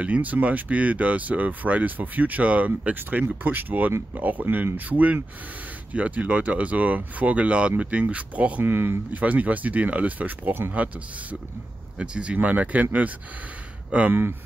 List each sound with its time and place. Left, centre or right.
0.0 s speech: right
8.6 s speech: right
9.1 s speech: right
12.0 s speech: centre
13.9 s speech: right